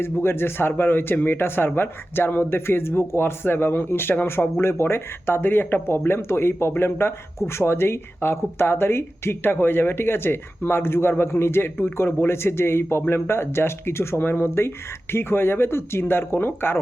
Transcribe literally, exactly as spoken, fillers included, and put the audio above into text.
ফেসবুকের যে সার্ভার রয়েছে, মেটা সার্ভার, যার মধ্যে ফেসবুক, হোয়াটসঅ্যাপ এবং ইনস্টাগ্রাম সবগুলোই পড়ে, তাদেরই একটা প্রবলেম। তো এই প্রবলেমটা খুব সহজেই, খুব তাড়াতাড়ি ঠিকঠাক হয়ে যাবে, ঠিক আছে। মার্ক জুকারবার্গ নিজে টুইট করে বলেছে যে এই প্রবলেমটা জাস্ট কিছু সময়ের মধ্যেই ঠিক হয়ে যাবে, তো চিন্তার কোনো কারণ।